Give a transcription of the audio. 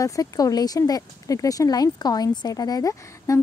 Perfect correlation, the regression lines coincide. അതായത്.